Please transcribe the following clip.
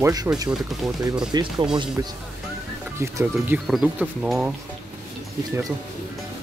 Большего, чего-то какого-то европейского, может быть, каких-то других продуктов, но их нету.